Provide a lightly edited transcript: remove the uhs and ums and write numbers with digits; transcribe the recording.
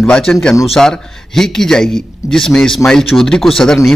निर्वाचन के अनुसार ही की जाएगी, जिसमें इस्माइल चौधरी को सदर।